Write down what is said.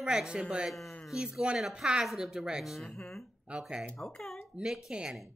Direction, but he's going in a positive direction. Mm-hmm. Okay. Okay. Nick Cannon.